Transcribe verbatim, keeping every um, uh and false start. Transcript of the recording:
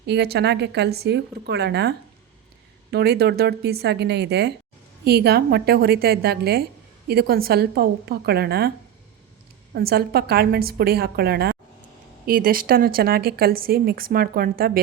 ಈಗ ಚೆನ್ನಾಗಿ ಕಲಸಿ ಹುರ್ಕೊಳ್ಳೋಣ. ನೋಡಿ, ದೊಡ್ಡ ದೊಡ್ಡ ಪೀಸಾಗಿಯೇ ಇದೆ. ಈಗ ಮೊಟ್ಟೆ ಹುರಿತಾ ಇದ್ದಾಗಲೇ ಇದಕ್ಕೊಂದು ಸ್ವಲ್ಪ ಉಪ್ಪು ಹಾಕ್ಕೊಳ್ಳೋಣ, ಒಂದು ಸ್ವಲ್ಪ ಕಾಳು ಮೆಣಸು ಪುಡಿ ಹಾಕ್ಕೊಳ್ಳೋಣ. ಇದೆಷ್ಟನ್ನು ಚೆನ್ನಾಗಿ ಕಲಸಿ ಮಿಕ್ಸ್ ಮಾಡ್ಕೊಳ್ತಾ.